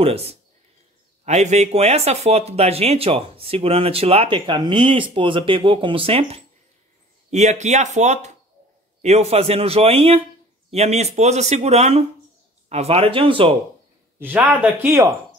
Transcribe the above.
Aí veio com essa foto da gente, ó, segurando a tilápia, que a minha esposa pegou, como sempre. E aqui a foto, eu fazendo joinha e a minha esposa segurando a vara de anzol. Já daqui, ó,